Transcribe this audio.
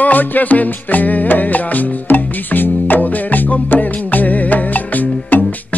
Noches enteras y sin poder comprender.